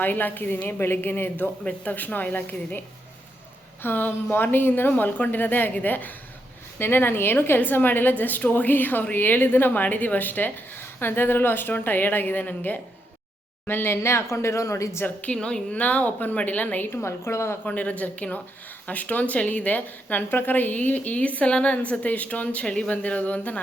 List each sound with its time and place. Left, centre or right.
0.0 s a woman's voice: left
1.6 s a woman's voice: centre
3.8 s a woman's voice: left
15.0 s a woman's voice: centre; by 17.6 s left
17.7 s a woman's voice: left